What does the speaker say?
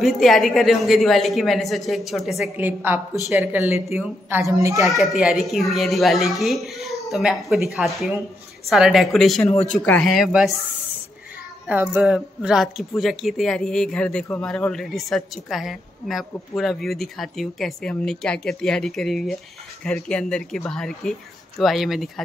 अभी तैयारी कर रहे होंगे दिवाली की। मैंने सोचा एक छोटे से क्लिप आपको शेयर कर लेती हूँ। आज हमने क्या क्या तैयारी की हुई है दिवाली की, तो मैं आपको दिखाती हूँ। सारा डेकोरेशन हो चुका है, बस अब रात की पूजा की तैयारी है। ये घर देखो हमारा ऑलरेडी सज चुका है। मैं आपको पूरा व्यू दिखाती हूँ कैसे हमने क्या क्या तैयारी करी हुई है घर के अंदर की बाहर की। तो आइए मैं दिखाती।